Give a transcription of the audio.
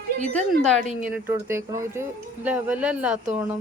ഇതെന്താടി ഇങ്ങനെ ഇട്ട് കൊടുത്തേക്കണ? ഒരു ലെവലല്ലാത്തോണം.